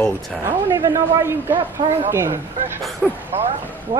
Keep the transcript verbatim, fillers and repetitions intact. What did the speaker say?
Whole time. I don't even know why you got parking. Why?